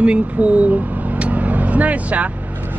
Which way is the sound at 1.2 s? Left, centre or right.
Right.